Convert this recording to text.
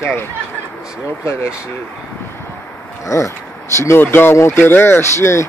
She don't play that shit. She know a dog want that ass. She ain't.